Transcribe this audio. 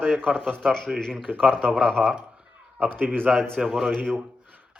Є карта старшої жінки, карта врага, активізація ворогів.